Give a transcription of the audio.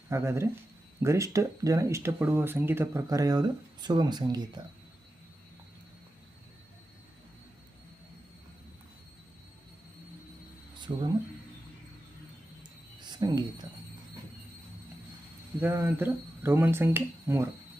ಹಾಗಾದರೆ ಗರಿಷ್ಠ ಜನ ಇಷ್ಟಪಡುವ ಸಂಗೀತ ಪ್ರಕಾರ ಯಾವುದು? ಸುಗಮ ಸಂಗೀತ. ಸುಗಮ ಸಂಗೀತ. ಇದರ ನಂತರ ರೋಮನ್ ಸಂಖ್ಯೆ 3.